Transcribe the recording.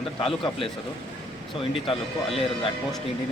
ಅಂದರೆ ತಾಲೂಕಾ ಪ್ಲೇಸ್ ಅದು. ಸೊ ಇಂಡಿ ತಾಲೂಕು ಅಲ್ಲೇ ಇರೋದು. ಅಟ್ಮೋಸ್ಟ್ ಇಂಡಿನೇ.